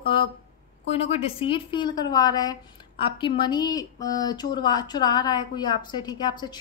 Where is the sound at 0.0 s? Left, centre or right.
Centre.